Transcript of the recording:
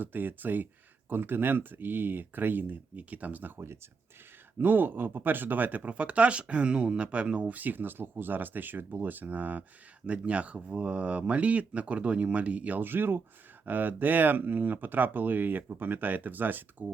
Цей континент і країни, які там знаходяться. Ну, по-перше, давайте про фактаж. Ну, напевно, у всіх на слуху зараз те, що відбулося на днях в Малі, на кордоні Малі і Алжиру, де потрапили, як ви пам'ятаєте, в засідку.